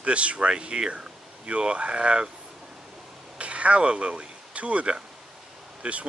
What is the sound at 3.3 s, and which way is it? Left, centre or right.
Speech, right.